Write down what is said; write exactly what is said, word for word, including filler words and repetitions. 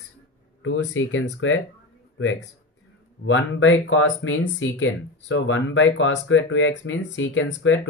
two secant square two x. one by cos means secant. So one by cos square two x means secant square.